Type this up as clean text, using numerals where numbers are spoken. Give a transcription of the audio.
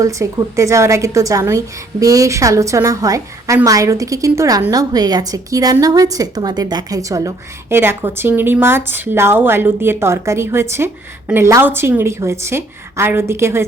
চলছে। ঘুরতে যাওয়ার আগে তো জানোই বেশ আলোচনা হয়। আর মায়ের ওদিকে কিন্তু রান্নাও হয়ে গেছে। কি রান্না হয়েছে তোমাদের দেখাই চলো। এ দেখো, চিংড়ি মাছ লাউ আলু দিয়ে তরকারি হয়েছে, মানে লাউ চিংড়ি হয়েছে। আর ওদিকে হয়েছে।